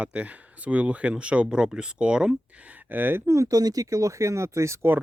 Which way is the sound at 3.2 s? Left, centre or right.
Right.